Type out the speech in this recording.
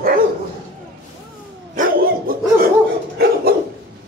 (no speech)